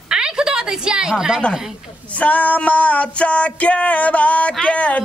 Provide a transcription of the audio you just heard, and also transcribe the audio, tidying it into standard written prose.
आँखि दऽ दै छी। हाँ दादा सामा चकेवा के।